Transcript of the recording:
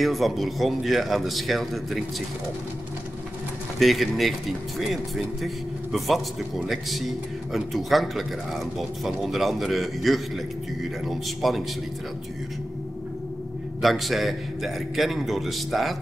Van Bourgondië aan de Schelde dringt zich op. Tegen 1922 bevat de collectie een toegankelijker aanbod van onder andere jeugdlectuur en ontspanningsliteratuur. Dankzij de erkenning door de staat.